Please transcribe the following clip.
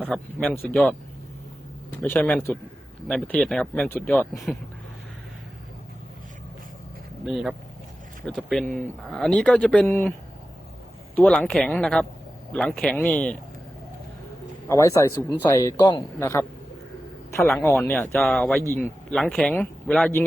นะครับ แม่นสุดยอด ไม่ใช่แม่นสุดในประเทศนะครับ แม่นสุดยอด นี่ครับ ก็จะเป็นอันนี้ก็จะเป็น ตัวหลังแข็งนะครับ หลังแข็งนี่ เอาไว้ใส่ศูนย์ใส่กล้องนะครับ ถ้าหลังอ่อนเนี่ยจะเอาไว้ยิง หลังแข็ง เวลายิง